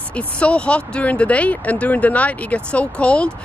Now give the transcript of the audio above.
It's so hot during the day and during the night it gets so cold.